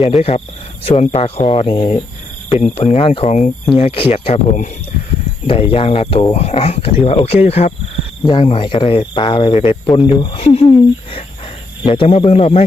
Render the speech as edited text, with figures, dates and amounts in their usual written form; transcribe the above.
ยด้วยครับ ส่วนปลาคอนี่เป็นผลงานของเงียเขียดครับผม ได้ย่างละโตเอ้าก็ถือว่าโอเคอยู่ครับย่างหน่อยก็ได้ปลาไปป่นอยู่ เดี๋ยวจะมาเบิ่งรอบไม้